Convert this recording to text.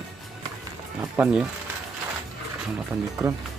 8 ya, 8 mikron.